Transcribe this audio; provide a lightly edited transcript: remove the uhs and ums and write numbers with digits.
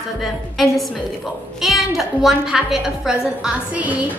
Of them in the smoothie bowl. And 1 packet of frozen acai.